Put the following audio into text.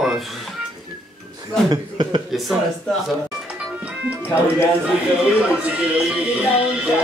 Il y a 5, ça.